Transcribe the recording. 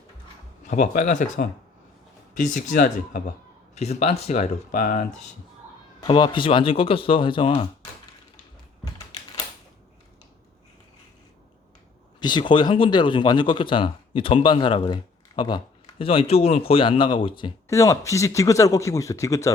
봐봐, 빨간색 선. 빛이 직진하지? 봐봐. 빛은 반드시 가, 이렇게 반드시. 봐봐, 빛이 완전히 꺾였어, 혜정아. 빛이 거의 한 군데로 지금 완전히 꺾였잖아. 이 전반사라 그래. 봐봐. 혜정아, 이쪽으로는 거의 안 나가고 있지. 혜정아, 빛이 디귿자로 꺾이고 있어, 디귿자로.